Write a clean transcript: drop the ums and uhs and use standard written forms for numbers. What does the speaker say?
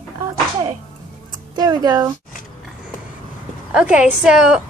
Okay, there we go. Okay, so